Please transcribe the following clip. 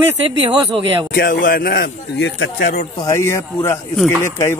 से बेहोश हो गया। क्या हुआ है ना, ये कच्चा रोड तो है ही है पूरा, इसके लिए कई।